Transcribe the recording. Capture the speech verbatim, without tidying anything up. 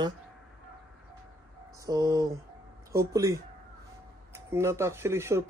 So hopefully, I'm not actually sure.